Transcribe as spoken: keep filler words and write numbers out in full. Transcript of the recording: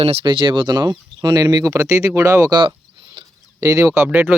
Spray చేయబోతున్నాం. నేను మీకు ప్రతిదీ కూడా ఒక ఇది ఒక అప్డేట్లో.